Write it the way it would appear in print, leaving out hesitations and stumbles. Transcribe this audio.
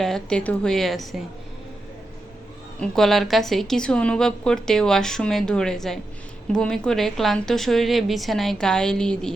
তেতো হয়ে আছে। গলার কাছে কিছু অনুভব করতে ওয়াশরুমে দৌড়ে যায়। বমি করে ক্লান্ত শরীরে বিছানায় গা এলিয়ে দিয়ে।